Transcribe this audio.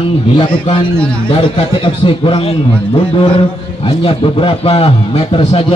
Dilakukan dari KTFC kurang mundur hanya beberapa meter saja.